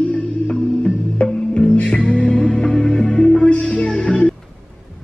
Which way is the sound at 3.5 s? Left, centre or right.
Left.